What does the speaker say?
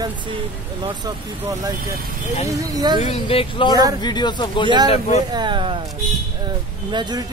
Can see lots of people like And we will make lot of videos of Golden Temple. Majority.